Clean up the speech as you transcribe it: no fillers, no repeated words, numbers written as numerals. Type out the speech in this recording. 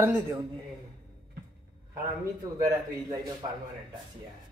দেও নি। আর আমি তো বেড়াতে এই লাইনে পার্মানেন্ট আছি আর।